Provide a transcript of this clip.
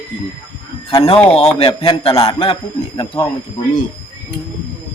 จริง คันเฮาเอาแบบแผ่นตลาดมาปุ๊บนี่น้ำทองมันจะบ่มี